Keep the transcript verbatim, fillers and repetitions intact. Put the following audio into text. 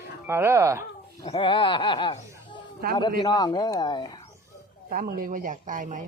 มาเด้อ มาเด้อพี่น้องเอ้ย ตามมึงเลยว่าอยากตายไหม